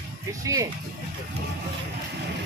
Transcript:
Rishi.